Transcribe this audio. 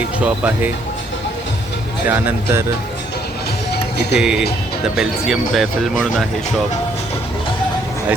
एक शॉप आहे. त्यानंतर इथे the Belgium waffle म्हणून आहे शॉप.